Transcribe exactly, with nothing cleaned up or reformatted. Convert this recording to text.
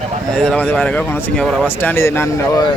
இதில் வந்து பாருங்க, குணசிங்கபுரம் பஸ் ஸ்டாண்ட். இது நான்.